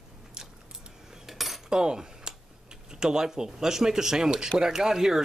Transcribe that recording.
Oh, delightful. Let's make a sandwich. What I got here